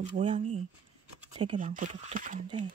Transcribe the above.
모양이 되게 많고 독특한데.